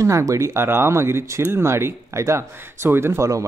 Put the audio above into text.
ಆಗಬೇಡಿ, ಆರಾಮಾಗಿರಿ, ಚಿಲ್ ಮಾಡಿ, ಆಯಿತಾ? ಸೊ ಇದನ್ನು ಫಾಲೋ ಮಾಡಿ.